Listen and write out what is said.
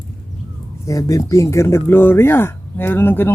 Seven finger na Gloria. Meron ng ganung.